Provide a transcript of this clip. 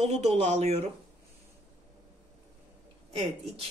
Dolu dolu alıyorum. Evet, 2.